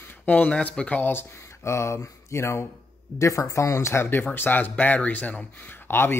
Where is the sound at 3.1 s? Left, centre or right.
Left.